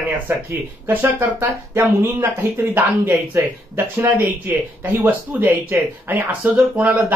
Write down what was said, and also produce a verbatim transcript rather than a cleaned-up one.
करण्यासाठी. कशा करता? त्या मुनींना काहीतरी दान द्यायचंय, दक्षिणा द्यायची आहे, काही वस्तू द्यायच्या आहेत. आणि असं जर कोणाला.